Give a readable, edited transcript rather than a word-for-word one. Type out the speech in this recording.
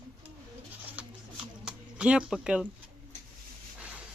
Yap bakalım.